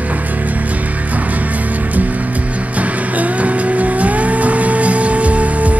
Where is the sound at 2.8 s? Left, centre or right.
Right.